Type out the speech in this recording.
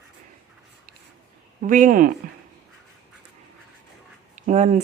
วิ่ง เงิน